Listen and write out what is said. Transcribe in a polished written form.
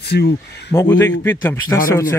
Mogu da ih pitam šta se od